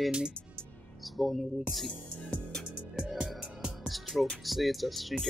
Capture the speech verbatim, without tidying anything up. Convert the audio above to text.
Sibone ukuthi uh, stroke sethu asishintshe.